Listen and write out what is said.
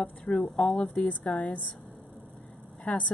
Up through all of these guys, pass